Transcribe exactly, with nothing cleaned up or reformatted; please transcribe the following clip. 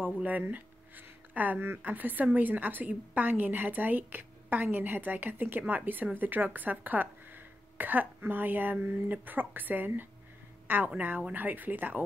Swollen. Um, and for some reason, absolutely banging headache, banging headache. I think it might be some of the drugs. I've cut, cut my um, naproxen out now, and hopefully that will